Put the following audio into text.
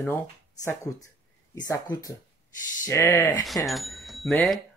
Ça coûte. Et ça coûte cher. Mais